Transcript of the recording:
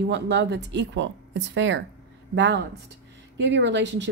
You want love that's equal, it's fair, balanced. Give your relationship.